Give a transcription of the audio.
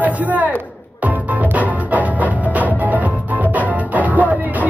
Начинает. Холи.